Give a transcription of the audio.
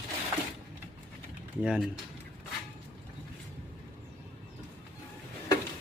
Yan.